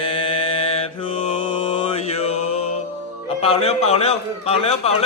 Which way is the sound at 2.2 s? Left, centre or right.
Centre.